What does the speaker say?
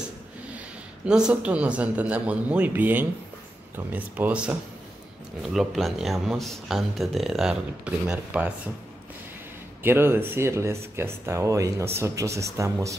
Nosotros nos entendemos muy bien con mi esposa, lo planeamos antes de dar el primer paso. Quiero decirles que hasta hoy nosotros estamos